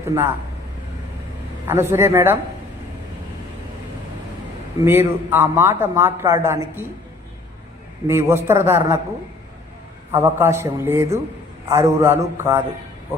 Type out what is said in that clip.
Anasuya madam, మీరు ఆ మాట మాట్లాడడానికి మీ వస్త్రధారణకు అవకాశం లేదు, అర్హురాలు కాదు.